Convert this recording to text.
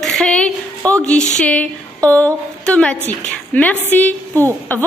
Au guichet automatique. Merci pour